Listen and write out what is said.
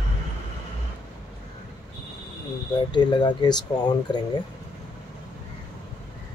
Battery लगा के इसको ऑन करेंगे।